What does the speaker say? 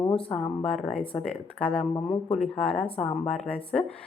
Sambar rice, అదే కదంబము, పులిహార, sambar rice.